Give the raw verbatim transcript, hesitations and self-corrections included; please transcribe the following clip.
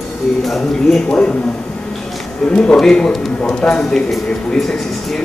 Eh, ¿Algún riesgo hay o no? El único riesgo importante que, que pudiese existir.